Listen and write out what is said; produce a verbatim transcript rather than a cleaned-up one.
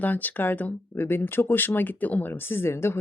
Çıkardım ve benim çok hoşuma gitti. Umarım sizlerin de